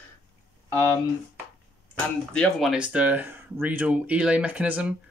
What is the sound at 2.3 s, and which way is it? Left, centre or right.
Speech, centre.